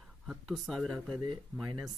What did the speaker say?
10,000 ಆಗ್ತಾಯಿದೆ ಮೈನಸ್.